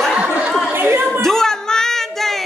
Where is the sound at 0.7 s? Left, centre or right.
Right.